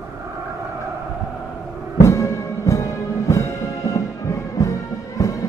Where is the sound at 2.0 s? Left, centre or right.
Left.